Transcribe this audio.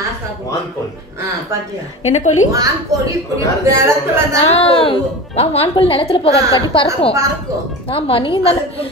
வான்கோழி. என்ன கோழி? வான்கோழி இப்படி நிலத்துல தான் போகும். வான்கோழி நிலத்துல போகாது பாட்டி, பறக்கும். பறக்கும். ஆமா, நீ தானே.